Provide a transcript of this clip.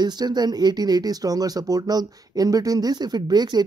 Resistance and 1880 stronger support. Now in between this, if it breaks